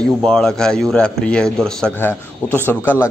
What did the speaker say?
You बालक है, you referee है, यू दर्शक है, वो तो सबका लग।